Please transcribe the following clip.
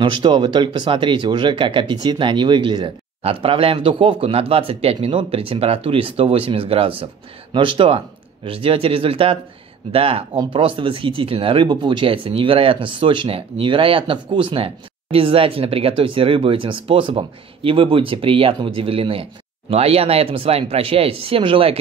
Ну что, вы только посмотрите, уже как аппетитно они выглядят. Отправляем в духовку на 25 минут при температуре 180 градусов. Ну что, ждете результат? Да, он просто восхитительный. Рыба получается невероятно сочная, невероятно вкусная. Обязательно приготовьте рыбу этим способом, и вы будете приятно удивлены. Ну а я на этом с вами прощаюсь. Всем желаю